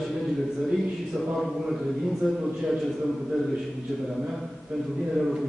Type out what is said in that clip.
Și legile țării și să fac cu bună credință tot ceea ce stă în puterile și priceperea mea pentru binele locuitorilor.